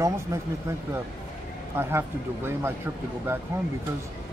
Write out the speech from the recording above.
It almost makes me think that I have to delay my trip to go back home because